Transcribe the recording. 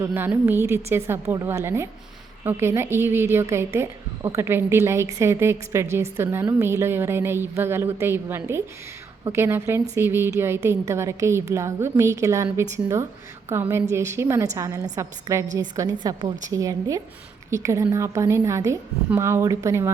మీరు ఇచ్చే సపోర్ట్ వల్లనే. ఓకేనా? ఈ వీడియోకి అయితే ఒక 20 లైక్స్ అయితే ఎక్స్పెక్ట్ చేస్తున్నాను. మీలో ఎవరైనా ఇవ్వగలిగితే ఇవ్వండి. ఓకేనా ఫ్రెండ్స్? ఈ వీడియో అయితే ఇంతవరకే. ఈ బ్లాగ్ మీకు ఎలా అనిపించిందో కామెంట్ చేసి మన ఛానల్ని సబ్స్క్రైబ్ చేసుకొని సపోర్ట్ చేయండి. ఇక్కడ నా పని నాది, మా ఓడి పని.